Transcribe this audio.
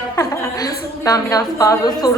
Nasıl oluyor? Ben biraz fazla soru.